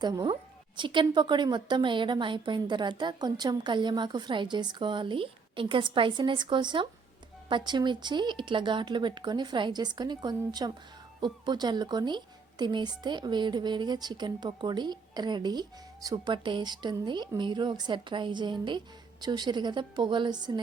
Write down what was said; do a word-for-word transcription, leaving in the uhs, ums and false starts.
Chicken pakodi మొత్తం వేయడం అయిపోయిన తర్వాత కొంచెం కళ్యమాకు ఫ్రై చేసుకోవాలి. ఇంకా స్పైసీనెస్ కోసం పచ్చిమిర్చి ఇట్లా ఘాట్లు పెట్టుకొని ఫ్రై చేసుకొని కొంచెం ఉప్పు చల్లుకొని తినేస్తే వేడి వేడిగా chicken pakodi ready. Super taste ఉంది. మీరు ఒకసారి ట్రై చేయండి. చూసిరు కదా, పొగలు వస్తున్నాయి.